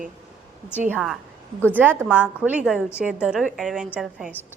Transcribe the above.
જી હા, ગુજરાતમાં ખુલી ગયું છે ધરોઈ એડવેન્ચર ફેસ્ટ.